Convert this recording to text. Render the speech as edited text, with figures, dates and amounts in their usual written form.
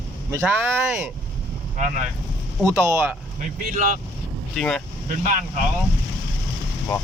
ไม่ใช่ ร้านอะไร อูโตอ่ะ ไม่ปิดหรอก จริงไหม เป็นบ้านเขา บอก